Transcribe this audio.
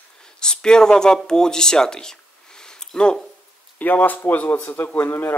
С 1 по 10. Ну, я воспользовался такой.